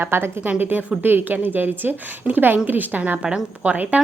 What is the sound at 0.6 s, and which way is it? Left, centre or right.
A woman's voice, right.